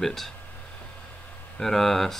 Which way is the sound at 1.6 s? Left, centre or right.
Centre.